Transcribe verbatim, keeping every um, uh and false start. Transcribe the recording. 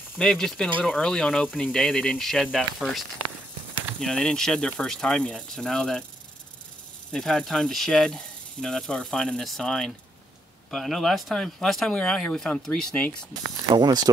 May have just been a little early on opening day. They didn't shed that first, you know, they didn't shed their first time yet. So now that they've had time to shed, you know, that's why we're finding this sign. But I know last time, last time we were out here, we found three snakes. I want to still.